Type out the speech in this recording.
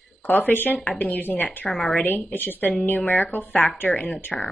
Coefficient, I've been using that term already. It's just the numerical factor in the term.